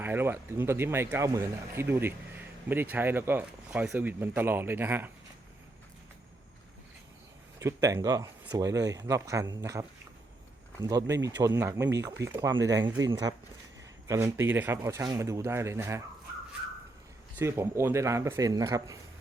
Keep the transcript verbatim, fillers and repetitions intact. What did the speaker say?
ายแล้วอะถึงตอนนี้ไม่เก้าหมื่นอะคิดดูดิ ไม่ได้ใช้แล้วก็คอย service มันตลอดเลยนะฮะ ชุดแต่งก็สวยเลยรอบคันนะครับ รถไม่มีชนหนักไม่มีพลิกคว่ำใดๆทั้งสิ้นครับ การันตีเลยครับ เอาช่างมาดูได้เลยนะฮะ ชื่อผมโอนได้ล้านเปอร์เซ็นต์นะครับ